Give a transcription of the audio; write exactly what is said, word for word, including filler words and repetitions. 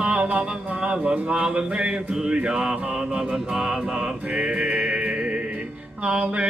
La la la la la la la la la la la la la.